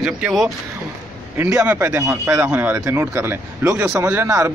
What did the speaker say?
जबकि वो इंडिया में पैदा होने वाले थे। नोट कर लें, लोग जो समझ रहे हैं ना।